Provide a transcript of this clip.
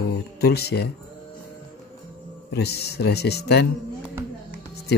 Tools ya, resisten steel.